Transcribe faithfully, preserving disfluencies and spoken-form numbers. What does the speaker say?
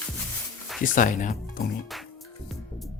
ที่ใส่นะครับตรงนี้